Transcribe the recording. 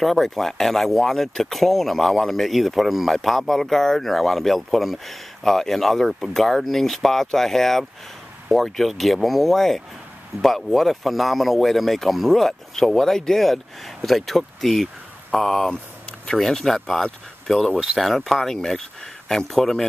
Strawberry plant, and I wanted to clone them. I want to either put them in my pop bottle garden, or I want to be able to put them in other gardening spots I have, or just give them away. But what a phenomenal way to make them root. So what I did is I took the 3-inch net pots, filled it with standard potting mix, and put them in.